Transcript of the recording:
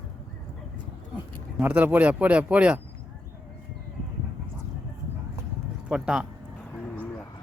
அடுத்தல போடியா போடியா போடியா. போட்டான்.